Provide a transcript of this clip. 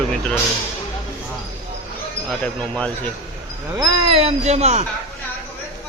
મિત્રો, આ ટાઈપનો માલ છે. હવે એમ જેમાં.